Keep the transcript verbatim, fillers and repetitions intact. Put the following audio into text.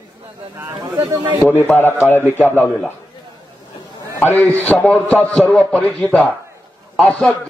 दोन्ही पायाला काळ्या निकॅप लावलेला आणि समोरचा सर्व परिचित आहे असं.